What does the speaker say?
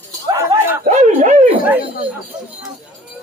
ఏయ్, ఏయ్.